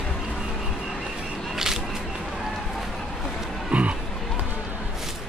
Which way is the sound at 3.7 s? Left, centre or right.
Right.